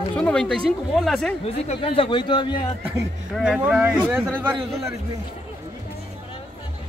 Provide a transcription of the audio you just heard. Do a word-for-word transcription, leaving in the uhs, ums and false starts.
Son noventa y cinco bolas, ¿eh? No sí te alcanza, güey, todavía. No mames, todavía traes varios dólares, güey.